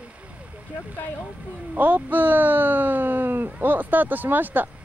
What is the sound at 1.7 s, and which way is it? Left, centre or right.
Speech, right.